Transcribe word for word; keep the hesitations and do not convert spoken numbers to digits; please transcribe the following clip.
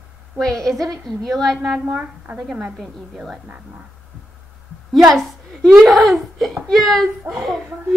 Wait, is it an Eviolite Magmar? I think it might be an Eviolite Magmar. Yes! Yes! Yes! Oh.